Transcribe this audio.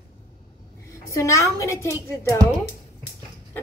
So now I'm going to take the dough.